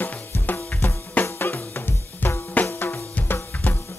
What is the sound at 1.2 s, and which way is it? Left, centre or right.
Drum kit, left.